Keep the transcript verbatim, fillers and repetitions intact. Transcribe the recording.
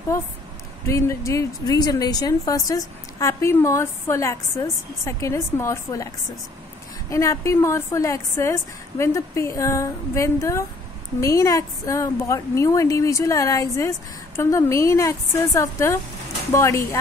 Of re regeneration. First is epimorphallaxis, second is morphallaxis. In epimorphallaxis, when the uh, when the main axis, uh, new individual arises from the main axis of the body.